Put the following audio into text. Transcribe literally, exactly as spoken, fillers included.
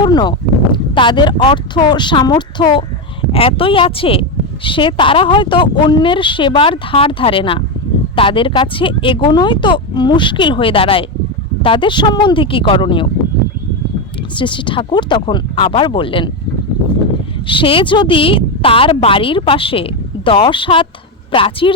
পূর্ণ, তাদের অর্থ সামর্থ্য এতই আছে সে তারা হয়তো অন্যের সেবার ধার ধারে না, তাদের কাছে এগোনোই তো মুশকিল হয়ে দাঁড়ায়, তাদের সম্বন্ধে কি করণীয়? শ্রী শ্রী ঠাকুর তখন আবার বললেন, সে যদি তার বাড়ির পাশে দশ হাত প্রাচীর।